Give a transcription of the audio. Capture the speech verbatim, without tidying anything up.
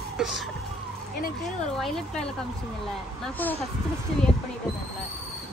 எனக்கு ஒரு வயலட் கலர்ல காமிச்சிங்கல்ல, நான் கூட first first wear பண்ணிட்டு இருந்தேன்ல.